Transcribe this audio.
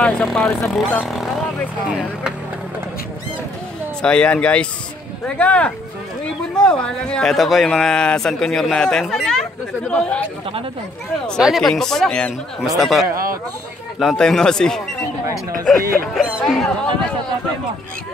Isang pares na buta. So ayan guys. Teka! Yung ibon mo, walang yan. Ito po yung mga Sun Conure natin. Sir Kings. Ayan. Kumusta po? Long time no see.